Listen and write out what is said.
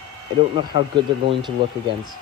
I don't know how good they're going to look against